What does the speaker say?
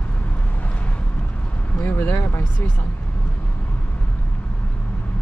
Way over there by Suisun.